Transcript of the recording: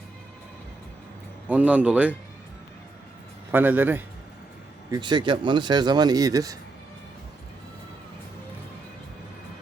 Ondan dolayı panelleri yüksek yapmanız her zaman iyidir.